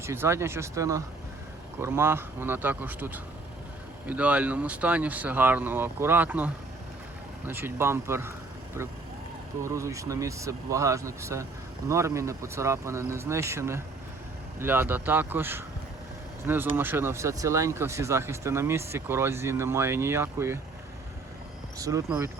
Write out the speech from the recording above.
Значить, задня частина, корма, вона також тут в ідеальному стані, все гарно, акуратно. Значить, бампер, погрузочне місце, багажник, все в нормі, не поцарапане, не знищене. Ляда також. Знизу машина вся ціленька, всі захисти на місці, корозії немає ніякої. Абсолютно.